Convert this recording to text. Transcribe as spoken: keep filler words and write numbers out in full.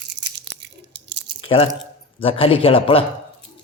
खेळा, जा खाली खेळा, पळा.